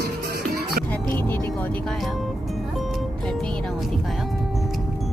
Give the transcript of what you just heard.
달팽이 데리고 어디 가요? 달팽이랑 어디 가요?